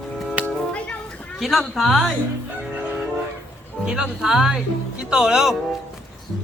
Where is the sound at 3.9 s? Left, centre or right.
Centre.